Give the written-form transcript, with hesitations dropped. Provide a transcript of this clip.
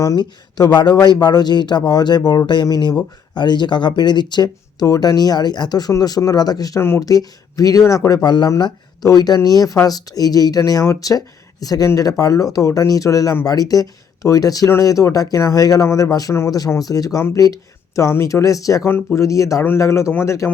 আমি তো 12 বাই 12 যেটা পাওয়া যায় বড়োটাই আমি নেব। আর এই যে কাকা পেরে দিচ্ছে, তো ওটা নিয়ে, আর এত সুন্দর সুন্দর রাধাকৃষ্ণের মূর্তি ভিডিও না করে পারলাম না। তো ওইটা নিয়ে ফার্স্ট এই যে এইটা নেওয়া হচ্ছে, সেকেন্ড যেটা পারলো, তো ওটা নিয়ে চলে এলাম বাড়িতে। তো ওইটা ছিল না যেহেতু, ওটা কেনা হয়ে গেল আমাদের বাসনের মধ্যে সমস্ত কিছু কমপ্লিট। তো আমি চলে এসেছি এখন পুজো দিয়ে, দারুণ লাগলো। তোমাদের কেমন?